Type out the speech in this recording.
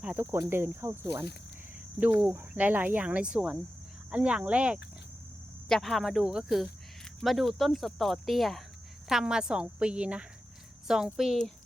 พาทุกคนเดินเข้าสวน ดูหลาย ๆ อย่างในสวน อันอย่างแรก จะพามาดูก็คือ มาดูต้นสตอเตี้ยทำมา2 ปีนะ2 ปี